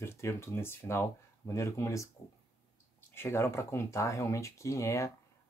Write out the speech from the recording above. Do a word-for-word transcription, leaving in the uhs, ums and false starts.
Inverteram tudo nesse final, a maneira como eles chegaram para contar realmente quem é.